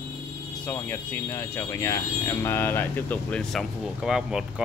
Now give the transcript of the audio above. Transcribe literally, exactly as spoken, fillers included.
Sau Hoàng Nhật xin chào cả nhà. Em lại tiếp tục lên sóng phục vụ các bác một con.